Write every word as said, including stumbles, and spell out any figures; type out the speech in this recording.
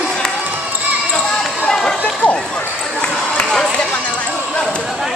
What did that call? Step on the line.